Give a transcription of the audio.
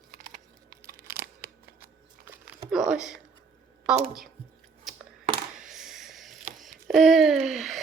Ну ось. Ауді. Ех.